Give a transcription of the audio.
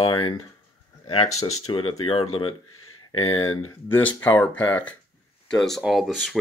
Line access to it at the yard limit, and this PowerPak does all the